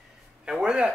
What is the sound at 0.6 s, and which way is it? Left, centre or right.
Speech, centre.